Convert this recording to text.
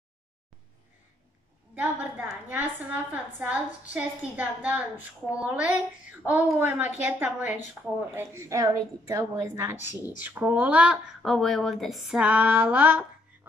Dobar dan, ja sam Afan Salić, čestitam dan škole. Ovo je maketa moje škole. Evo vidite, ovo je znači škola, ovo je ovdje sala.